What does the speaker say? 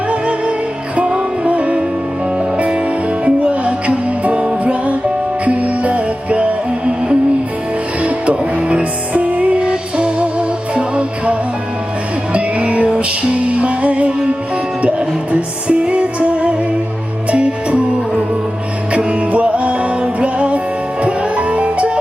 ยของมัน ว่าคำว่ารักคือเลิกกัน ต้องมาเสียเธอเพราะคำเดียวใช่ไหม ได้แต่เสียใจที่พูดคำว่ารักเพิ่งจะ